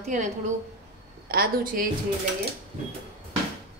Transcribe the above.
અને થોડું આદું છે એ છીણી લઈએ.